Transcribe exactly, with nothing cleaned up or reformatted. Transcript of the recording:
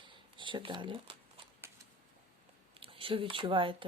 Що далі? Що відчуваєте?